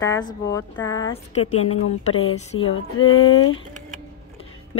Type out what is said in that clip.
Estas botas que tienen un precio de